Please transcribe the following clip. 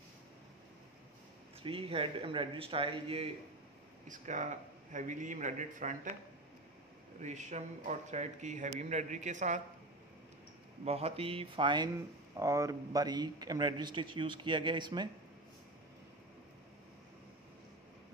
Three head embroidery style, ये इसका heavily embroidered front है, रेशम और थ्रेड की हैवी एम्ब्रॉयडरी के साथ। बहुत ही फाइन और बारीक embroidery stitch use किया गया इसमें।